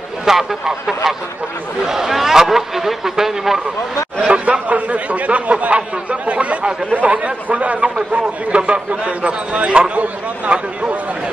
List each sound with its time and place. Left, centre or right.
0.2 s a sound: centre
1.9 s a man's voice: centre
4.3 s a man's voice: right